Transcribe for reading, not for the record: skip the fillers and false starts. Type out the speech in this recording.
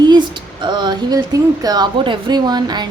Least he will think about everyone. And.